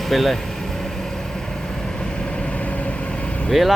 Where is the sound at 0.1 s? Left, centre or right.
Centre.